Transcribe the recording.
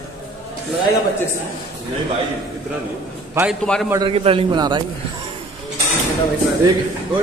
लगाएगा 25। नहीं भाई इतना नहीं। भाई तुम्हारे मर्डर की प्लानिंग बना रहा है। एक।